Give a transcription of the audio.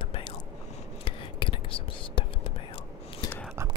The mail. Getting some stuff in the mail. I'm